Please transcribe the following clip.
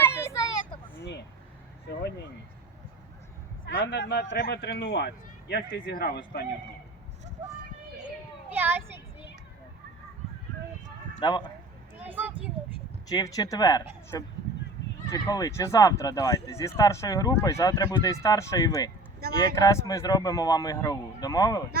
Из-за этого. Ні. Сьогодні ні. Треба тренуватися. Як ти зіграв останню гру? 5-1. Давай. Чи в четвер? Чи коли? Чи завтра давайте. Зі старшою групою, завтра буде і старша, і ви. І якраз ми зробимо вам ігрову. Домовились?